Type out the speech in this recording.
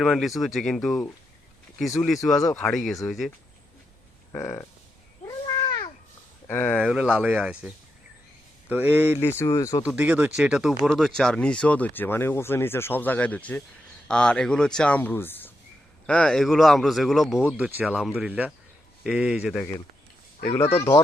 পরিমাণ লিচু দিচ্ছে, কিন্তু কিছু লিচু আছে ফাড়ি গেছে, ওই যে। হ্যাঁ হ্যাঁ, এগুলো লাল হয়ে আছে। তো এই লিচু চতুর্দিকে ধরছে, এটা তো উপরে ধরছে আর নিচেও ধরছে, মানে উপরে নিচে সব জায়গায় ধরছে। আর এগুলো হচ্ছে আমরুজ, হ্যাঁ এগুলো আমরুজ, এগুলো বহুত ধরছে আলহামদুলিল্লাহ। এই যে দেখেন, এগুলো তো ধর।